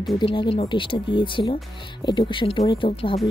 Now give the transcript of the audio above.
দুদিন আগে নোটিশটা দিয়েছিল এডুকেশন ট্যুরে, তো ভাবলাম।